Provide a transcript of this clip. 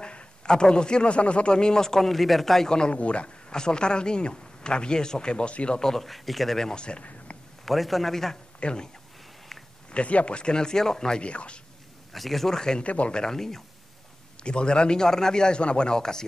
A producirnos a nosotros mismos con libertad y con holgura, a soltar al niño, travieso que hemos sido todos y que debemos ser. Por esto en Navidad, el niño. Decía pues que en el cielo no hay viejos. Así que es urgente volver al niño. Y volver al niño a Navidad es una buena ocasión.